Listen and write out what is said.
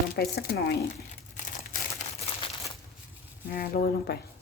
ลงไปสักหน่อย งาโรยลงไป